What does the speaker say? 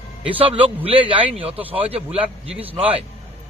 এসব লোক ভুলে যায়নি, অত সহজে ভুলার জিনিস নয়।